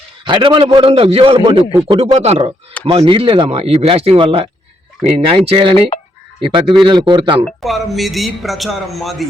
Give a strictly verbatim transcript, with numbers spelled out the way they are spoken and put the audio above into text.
Hyderabad board ఉందో, Vijayawada board కొ- కొట్టుకుపోతున్నారు. మాకు నీళ్ళు లేదమ్మా ఈ బ్లాస్టింగ్ వల్ల. మీ న్యాయం చేయాలని ఈ పత్తి వీధులు కోరుతాను. వ్యాపారం మీది, ప్రచారం మాది.